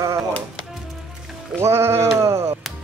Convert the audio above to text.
Wow.